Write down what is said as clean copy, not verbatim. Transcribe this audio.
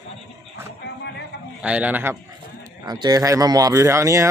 ไปแล้วนะครับ เจอใครมาหมอบอยู่แถวนี้ครับ